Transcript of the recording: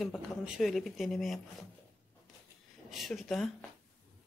Bakalım şöyle bir deneme yapalım. Şurada.